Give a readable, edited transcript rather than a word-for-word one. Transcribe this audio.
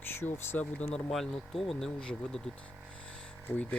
Якщо все буде нормально, то вони вже видадуть, по ідеї.